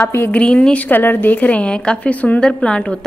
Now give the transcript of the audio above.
आप ये greenish colour देख रहे हैं, काफ़ी सुंदर प्लांट होता।